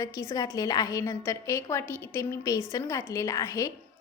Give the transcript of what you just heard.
किस घातलेला आहे. नंतर 1 वाटी इथे मी बेसन घातलेलं आहे.